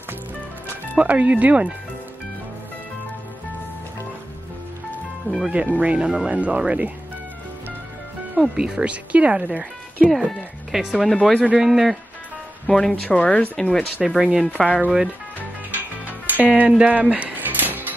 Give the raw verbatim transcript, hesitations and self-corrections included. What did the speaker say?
What are you doing? We're getting rain on the lens already. Oh, beefers, get out of there. Get out of there. Okay, so when the boys were doing their morning chores, in which they bring in firewood and um,